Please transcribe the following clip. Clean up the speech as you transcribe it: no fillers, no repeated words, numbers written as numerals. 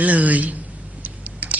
เลย